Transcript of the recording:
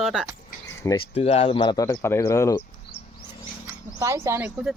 తోట. నెక్స్ట్ కాదు, మన తోటకు 15 రోజులు. కాయ చాలా ఎక్కువ.